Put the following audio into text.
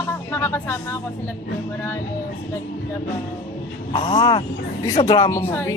Makakasama ko sila Mikoy Morales, sila Ricky Davao. Ah, this is a drama movie.